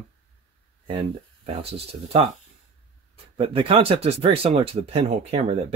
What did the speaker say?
and bounces to the top. But the concept is very similar to the pinhole camera that